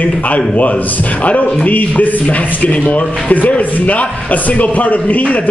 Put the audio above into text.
I was. I don't need this mask anymore because there is not a single part of me that